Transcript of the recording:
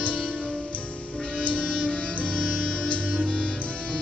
(no speech)